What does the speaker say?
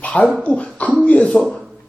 밟고 그 위에서.